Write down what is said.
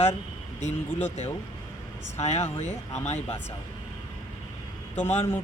দিনগুলোতেও ছায়া হয়ে আমায় বাঁচাও। তোমার।